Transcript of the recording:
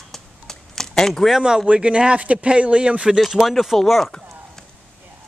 And Grandma, we're going to have to pay Liam for this wonderful work.